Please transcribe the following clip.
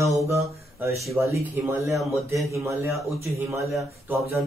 होगा शिवालिक हिमालय, मध्य हिमालय, उच्च हिमालय। तो आप जानते